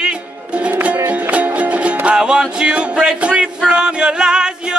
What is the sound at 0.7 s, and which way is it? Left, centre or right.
Music, centre.